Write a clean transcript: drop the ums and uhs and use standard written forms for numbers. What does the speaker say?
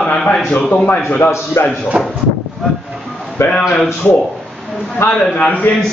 南半球，东半球到西半球。北半球错，它的南边。